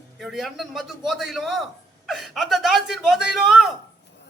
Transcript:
என்னுடைய அண்ணன் மது போதையிலும் அந்த தாசின் போதையிலும்.